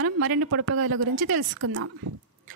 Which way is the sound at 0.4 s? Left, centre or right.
Right.